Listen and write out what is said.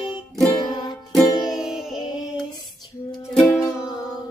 But he is strong.